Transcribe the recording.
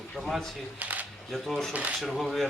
Інформації для того, щоб черговий